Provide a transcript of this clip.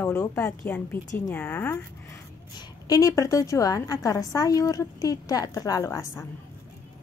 Dahulu bagian bijinya. Ini bertujuan agar sayur tidak terlalu asam.